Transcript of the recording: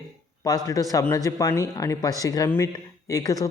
5 litre साबणाचे पाणी आणि 500 ग्रॅम मीठ एकत्र.